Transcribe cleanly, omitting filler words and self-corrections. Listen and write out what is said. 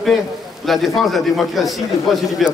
Pour la défense de la démocratie, des droits et libertés.